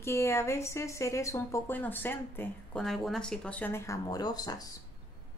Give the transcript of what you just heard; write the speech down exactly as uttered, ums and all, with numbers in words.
Que a veces eres un poco inocente con algunas situaciones amorosas.